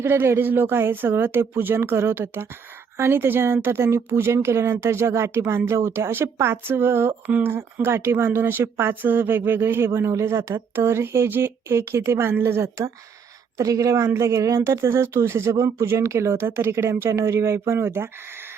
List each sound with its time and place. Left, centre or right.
0.0 s speech: right
7.3 s speech: right
7.5 s speech: right
13.6 s speech: right